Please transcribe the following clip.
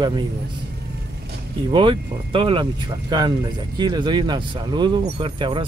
Amigos. Y voy por toda la Michoacán. Desde aquí les doy un saludo, un fuerte abrazo.